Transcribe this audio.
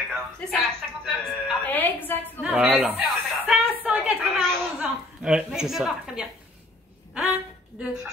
C'est ça. Exact. Voilà. 591 ans. Mais je le Ouais, c'est ça. porte très bien. 1, 2.